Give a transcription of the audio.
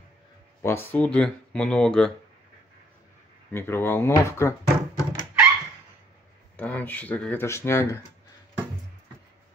Посуды много. Микроволновка. Там что-то какая-то шняга.